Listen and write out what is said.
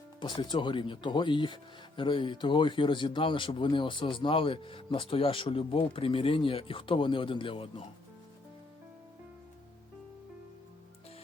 Після цього рівня. Того їх і роз'єднали, щоб вони осознали настоящу любов, примирення і хто вони один для одного.